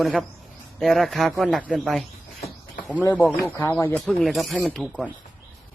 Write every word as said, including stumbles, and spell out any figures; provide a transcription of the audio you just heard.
นะครับ แต่ราคาก็หนักเกินไป ผมเลยบอกลูกค้าว่าอย่าพึ่งเลยครับ ให้มันถูกก่อน